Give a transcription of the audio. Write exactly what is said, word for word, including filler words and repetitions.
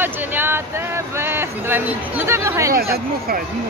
Народження тебе. Давай, ну дай много Давай, літа. Задмухай.